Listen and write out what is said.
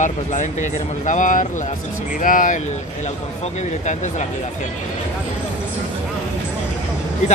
Pues la lente que queremos grabar, la sensibilidad, el autoenfoque directamente desde la aplicación. Y